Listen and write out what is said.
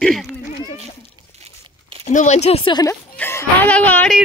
నువ్వు మంచిగా వస్తానా? అలా ఆడి.